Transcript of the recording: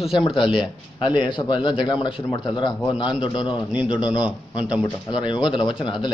ಏನ್ ಮಾಡ್ತಾರೆ ಅಲ್ಲಿ ಸ್ವಲ್ಪ ಎಲ್ಲ ಜಗಳ ಮಾಡಕ್ಕೆ ಶುರು ಮಾಡ್ತಾರೆ ಅಲ್ವರ. ಓ ನಾನು ದೊಡ್ಡೋನು ನೀನು ದೊಡ್ಡೋನು ಅಂತಂದ್ಬಿಟ್ಟು ಅಲ್ವರ. ಇವಾಗ ಓದಲ್ಲ ವಚನ. ಅದಲ್ಲೇ.